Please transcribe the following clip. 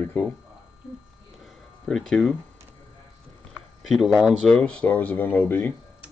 Pretty cool. Pretty cool. Pete Alonso, Stars of MLB.